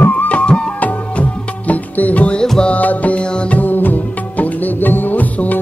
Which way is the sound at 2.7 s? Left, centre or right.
Left.